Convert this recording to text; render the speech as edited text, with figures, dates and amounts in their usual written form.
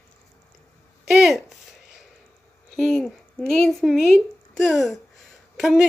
If he needs me to come to